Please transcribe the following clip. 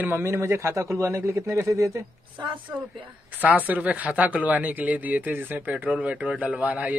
Mummy ने मुझे खाता खुलवाने के लिए कितने पैसे दिए थे? 700 रुपया। 700 रुपये खाता खुलवाने के लिए दिए थे, जिसमें पेट्रोल वेट्रोल डलवाना, ये।